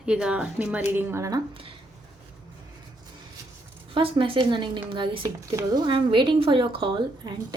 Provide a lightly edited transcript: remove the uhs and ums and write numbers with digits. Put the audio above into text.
ಈಗ ನಿಮ್ಮ ರೀಡಿಂಗ್ ಮಾಡೋಣ. ಫಸ್ಟ್ ಮೆಸೇಜ್ ನನಗೆ ನಿಮಗಾಗಿ ಸಿಗ್ತಿರೋದು, "I am waiting for your call and